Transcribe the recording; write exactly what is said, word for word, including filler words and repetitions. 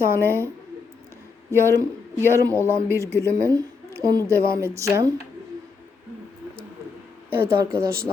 Tane yarım yarım olan bir gülümün onu devam edeceğim. Evet arkadaşlar.